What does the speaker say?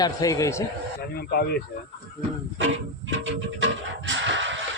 તૈયાર થઈ ગઈ છે. પાવીએ છે.